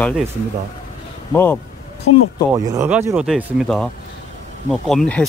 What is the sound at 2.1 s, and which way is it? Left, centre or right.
Speech, left.